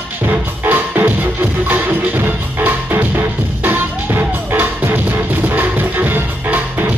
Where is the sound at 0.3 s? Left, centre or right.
Right.